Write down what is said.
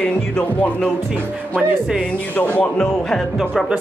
You don't want no teeth. When you're saying you don't want no head, I'll grab the